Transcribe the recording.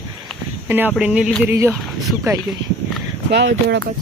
અને આપણી નીલગિરી જો સુકાઈ ગઈ વાવાઝોડા પછી.